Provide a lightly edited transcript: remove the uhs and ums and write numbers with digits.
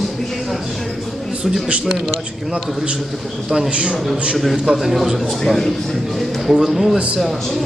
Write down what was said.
Судді пішли в нарадчу кімнату вирішувати клопотання щодо відкладення розгляду справи. Повернулися.